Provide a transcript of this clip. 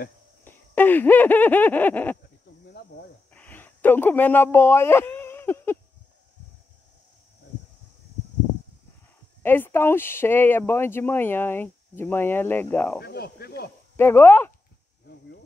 Estão comendo a boia. Estão comendo a boia. Eles estão cheios, é bom de manhã, hein? De manhã é legal. Pegou, pegou. Pegou?